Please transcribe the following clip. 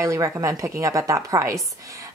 Highly recommend picking up at that price.